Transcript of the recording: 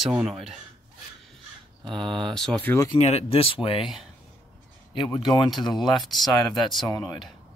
Solenoid. So if you're looking at it this way, it would go into the left side of that solenoid.